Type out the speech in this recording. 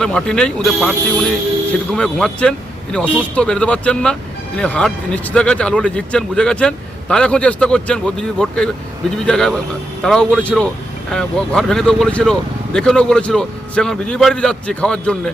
মাটি নেই, ওদের প্রার্থী উনি শীত ঘুমে ঘুমাচ্ছেন, তিনি অসুস্থ, বেরোতে পারছেন না, তিনি হাট নিশ্চিত হয়ে গেছে, আলুয়ালে জিতছেন, বুঝে গেছেন। তাই এখন চেষ্টা করছেন বিজেপি ভোটকে, বিজেপি জায়গায় তারাও বলেছিল, ঘর ভেঙে দেবো বলেছিল, দেখে নেবো বলেছিল, সে এখন বিজেপি বাড়িতে যাচ্ছে খাওয়ার জন্যে।